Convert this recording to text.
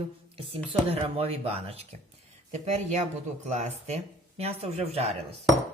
700 грамові баночки. Тепер я буду класти, м'ясо вже вжарилося.